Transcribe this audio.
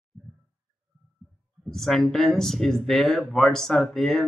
Sentence is there, words are there.